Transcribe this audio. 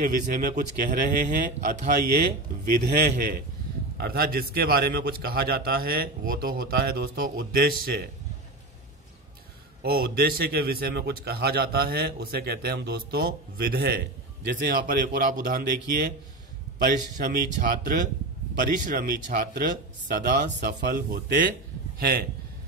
के विषय में कुछ कह रहे हैं, अतः ये विधेय है। अर्थात जिसके बारे में कुछ कहा जाता है वो तो होता है दोस्तों उद्देश्य, और उद्देश्य के विषय में कुछ कहा जाता है उसे कहते हैं हम दोस्तों विधेय। जैसे यहाँ पर एक और आप उदाहरण देखिए, परिश्रमी छात्र सदा सफल होते हैं।